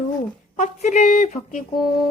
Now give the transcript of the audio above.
껍질을 벗기고.